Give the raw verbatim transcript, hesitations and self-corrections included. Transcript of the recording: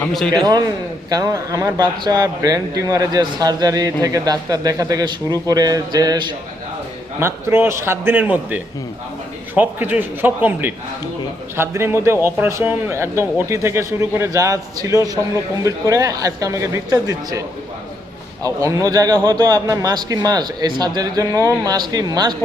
আমি সেইটাই কারণ কারণ আমার বাচ্চা ব্রেন টিউমারে যে সার্জারি থেকে ডাক্তার দেখা থেকে শুরু করে যে মাত্র সাত দিনের মধ্যে সব কিছু সব কমপ্লিট। সাত দিনের মধ্যে অপারেশন একদম ওটি থেকে শুরু করে যা ছিল সব কমপ্লিট করে আজকে আমাকে ডিসচার্জ দিচ্ছে। আর অন্য জায়গায় হয়তো আপনার মাস কি মাস এই সার্জারির জন্য মাস কি মাস।